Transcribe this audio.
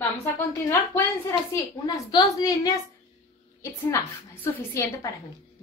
Vamos a continuar. Pueden ser así, unas dos líneas. It's enough, es suficiente para mí.